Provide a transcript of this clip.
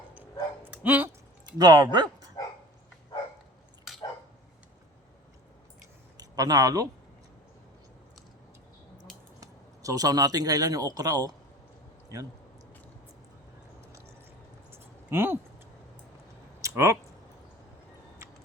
Grabe. Panalo. Sausaw natin kailan yung okra, oh. Yan. Sarap.